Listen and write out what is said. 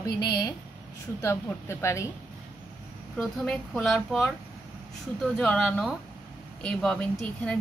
ববিনে সুতা ভরতে পারি। প্রথমে খোলার পর সুতো জড়ানো এই ববিনটি এখানে।